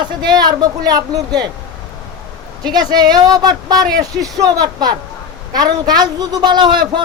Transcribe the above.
কাছে দেয় আর বকুলে আবলুর দেয়, ঠিক আছে? এও বাটপার, এর শিষ্য বাটপার। কারণ গাছ যদি ভালো হয় ফল।